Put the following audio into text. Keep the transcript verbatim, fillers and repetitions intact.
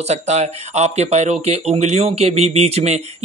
सकता है, आपके पैरों के उंगलियों के भी बीच में।